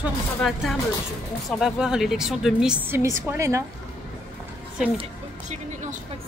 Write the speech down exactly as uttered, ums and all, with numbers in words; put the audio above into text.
On s'en va à Tarbes, on s'en va voir l'élection de Miss. C'est Miss quoi, Léna? C'est Miss. Pyrénées, non, je crois que